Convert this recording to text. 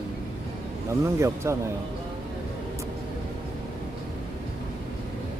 남는 게 없잖아요.